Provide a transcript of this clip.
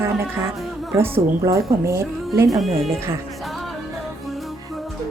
นะคะ เพราะสูง100กว่าเมตร เล่นเอาเหนื่อยเลยค่ะ